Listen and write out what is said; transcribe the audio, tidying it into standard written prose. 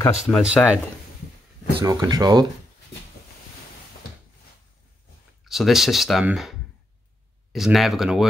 Customer said there's no control. So this system is never going to work.